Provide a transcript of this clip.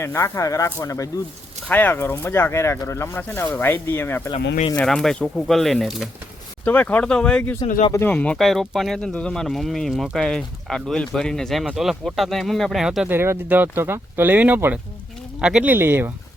નાખા રાખો ને ભાઈ, દૂધ ખાયા કરો, મજા કર્યા કરો. એટલે હમણાં છે ને હવે વાઈ દઈએ અમે. પેલા મમ્મીને રામભાઈ ચોખ્ખું કરી લે ને એટલે. તો ભાઈ ખડ તો વહી ગયું છે ને. જો આ બધીમાં મકાઈ રોપવાની હતી ને, તો તમારા મમ્મી મકાઈ આ ડોલ ભરીને જાય તો ઓલા પોટા ત્યાં મમ્મી આપણે હતા તે રહેવા દીધા હોત તો કાં તો લેવી ન પડે. આ કેટલી લઈ આવ્યા?